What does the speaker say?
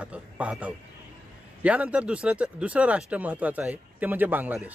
पाहत आहोत. यानंतर दुसरं राष्ट्र महत्त्वाचं आहे ते म्हणजे बांगलादेश.